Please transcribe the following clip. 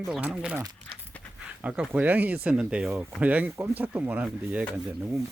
행동하는구나. 아까 고양이 있었는데요. 고양이 꼼짝도 못 하는데 얘가 이제 너무.